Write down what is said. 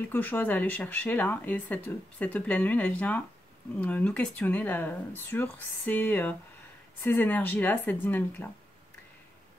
Quelque chose à aller chercher là, et cette pleine lune, elle vient nous questionner là, sur ces énergies-là, cette dynamique-là.